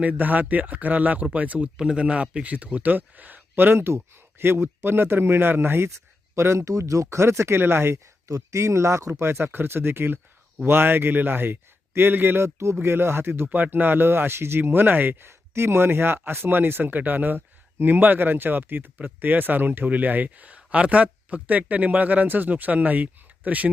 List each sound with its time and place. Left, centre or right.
0.0 s speech: right
1.7 s a man's voice: centre; by 5.9 s right
6.3 s speech: right
8.4 s speech: right
12.4 s speech: right
14.6 s speech: right
15.3 s speech: right